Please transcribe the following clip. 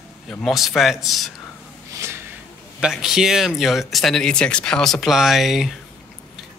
Your MOSFETs. Back here, your standard ATX power supply.